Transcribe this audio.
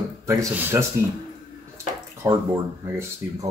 I guess a dusty cardboard, I guess it's even called.